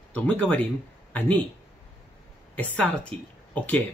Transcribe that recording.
То мы говорим אני הסרתי עוקב.